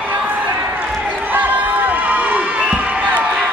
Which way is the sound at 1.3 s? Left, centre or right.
Right.